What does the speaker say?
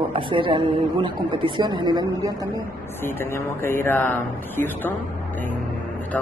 Hacer algunas competiciones a nivel mundial también. Sí, teníamos que ir a Houston, en Estados